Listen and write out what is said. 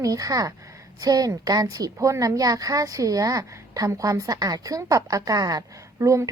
นี้ค่ะ เช่น การฉีดพ่นน้ำยาฆ่าเชื้อ ทำความสะอาดเครื่องปรับอากาศ รวม